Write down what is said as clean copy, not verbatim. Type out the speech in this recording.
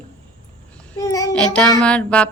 এটা আমার বাপ।